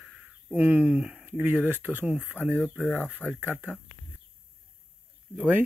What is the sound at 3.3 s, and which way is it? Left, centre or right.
Speech, right.